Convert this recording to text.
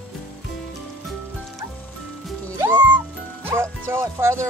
Can you throw it farther?